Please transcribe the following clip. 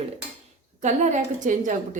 Colour ಯಾಕೆ change ಆಗಿಬಿಟ್ಟಿದೆ.